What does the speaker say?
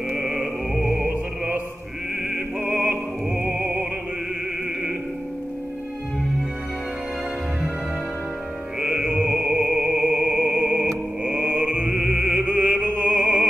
Возрасты покорны, ее порывы.